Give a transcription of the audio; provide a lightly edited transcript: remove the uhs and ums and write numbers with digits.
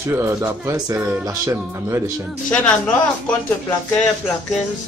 D'après, c'est la chaîne, la meilleure des chaînes. Chaîne en or, contreplaqué, plaqué.